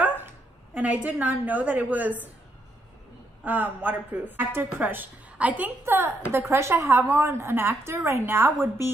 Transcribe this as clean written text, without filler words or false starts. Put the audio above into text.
And I did not know that it was waterproof. Actor crush. I think the crush I have on an actor right now would be